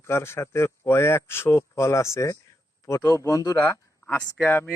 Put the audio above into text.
তার সাথে কয়েকশো ফল আছে। তো বন্ধুরা, আজকে আমি